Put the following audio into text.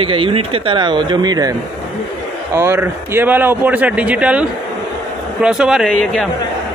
ठीक है, यूनिट के तरह वो जो मिड है। और ये वाला ऊपर से डिजिटल क्रॉसओवर है, ये क्या?